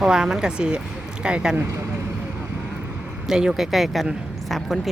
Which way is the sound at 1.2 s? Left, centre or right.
Centre.